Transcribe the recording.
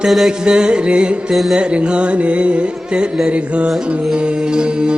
Teleklerin, tellerin hani, tellerin hani.